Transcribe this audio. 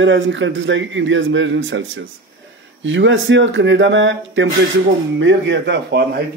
Whereas in countries like India is measured in Celsius. USA और Canada में temperature को major किया जाता है फ़ारेनहाइट।